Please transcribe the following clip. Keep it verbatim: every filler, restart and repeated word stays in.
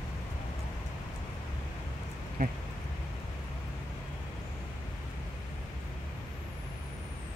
Này.